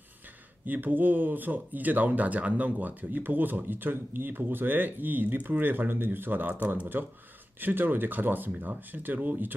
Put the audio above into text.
이 보고서 이제 나오는데 아직 안 나온 것 같아요. 이 보고서에 이 리플에 관련된 뉴스가 나왔다는 거죠. 실제로 이제 가져왔습니다. 실제로.